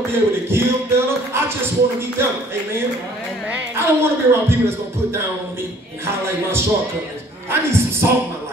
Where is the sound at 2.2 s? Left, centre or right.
Right.